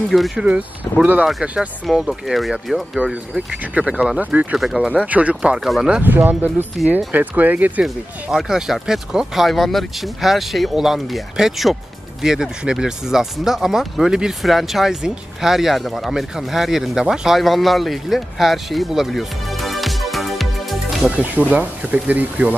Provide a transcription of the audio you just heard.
Görüşürüz. Burada da arkadaşlar small dog area diyor. Gördüğünüz gibi küçük köpek alanı, büyük köpek alanı, çocuk park alanı. Şu anda Lucy'yi Petco'ya getirdik. Arkadaşlar, Petco hayvanlar için her şey olan bir yer. Pet shop diye de düşünebilirsiniz aslında ama böyle bir franchising her yerde var. Amerika'nın her yerinde var. Hayvanlarla ilgili her şeyi bulabiliyorsunuz. Bakın, şurada köpekleri yıkıyorlar.